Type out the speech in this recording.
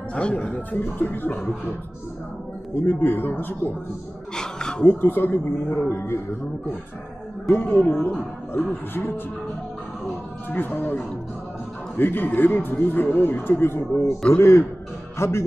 아니, 충격적이진 않을 것 같은데. 본인도 예상하실 것 같은데. 5억도 싸게 부른 거라고 예상할 것 같은데. 그 정도는 알고 계시겠지. 특이 상황이고. 예를 들으세요. 이쪽에서 뭐 연예인 합의.